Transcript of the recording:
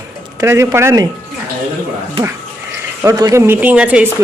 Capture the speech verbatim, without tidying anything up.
তোরা যে পড়া নেই? বাহ, ওর তোকে মিটিং আছে স্কুল।